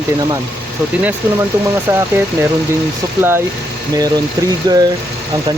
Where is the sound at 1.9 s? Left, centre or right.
Centre.